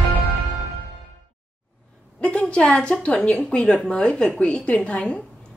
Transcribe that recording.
Đức Thánh Cha chấp thuận những quy luật mới về quỹ tuyên thánh.